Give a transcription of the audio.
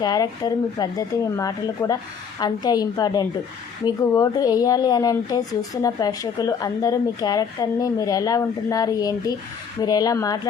Character, మీ పద్ధతి, మీ మాటలు కూడా అంతే ఇంపార్టెంట్. మీకు ఓటు వేయాలి అని అంటే చూస్తున్న ప్రేక్షకులు అందరూ మీ క్యారెక్టర్ని, మీరు ఎలా ఉంటున్నారు, ఏంటి, మీరు ఎలా మాట్లాడుతున్నారు.